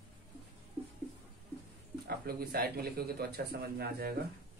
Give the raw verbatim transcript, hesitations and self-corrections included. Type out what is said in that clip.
आप लोग भी साइड में लिखोगे तो अच्छा समझ में आ जाएगा।